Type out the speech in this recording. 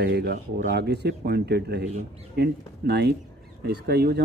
रहेगा और आगे से पॉइंटेड रहेगा। नाइफ, इसका यूज।